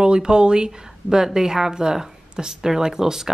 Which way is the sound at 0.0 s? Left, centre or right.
Right.